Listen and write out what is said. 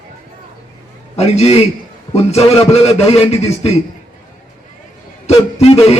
आणि जी उंचावर आपल्याला दहीहंडी दिसती, तर ती दही.